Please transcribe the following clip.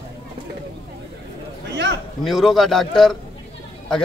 Neuro का doctor.